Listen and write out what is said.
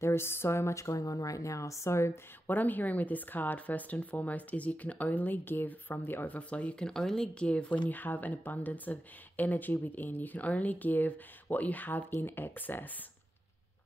There is so much going on right now. So what I'm hearing with this card, first and foremost, is you can only give from the overflow. You can only give when you have an abundance of energy within. You can only give what you have in excess.